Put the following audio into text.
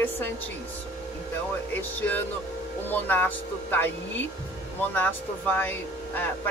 Interessante isso. Então, este ano o Monasto tá aí, o Monasto vai.